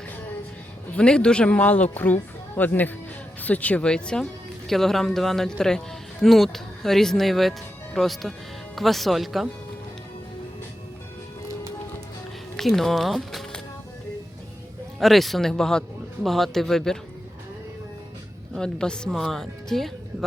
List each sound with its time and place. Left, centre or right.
0.9 s a man's voice: centre
12.5 s a man's voice: centre
14.9 s a man's voice: centre
18.5 s a man's voice: centre